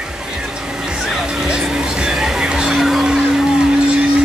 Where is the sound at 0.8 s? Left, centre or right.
Centre.